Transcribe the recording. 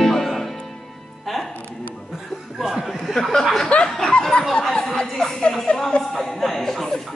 By that? Huh? What do you mean by that? What? Oh, what, as in a diss against Glasgow? No.